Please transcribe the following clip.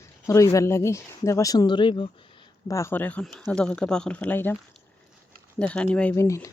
রইবার লাগি দেখবা সুন্দর হইব বাখর। এখন দেখো বাখর ফেলাইলাম, দেখানি পাইবেন।